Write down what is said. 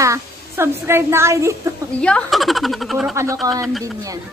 Subscribe na kayo dito. Yo! Puro kalokohan din yan.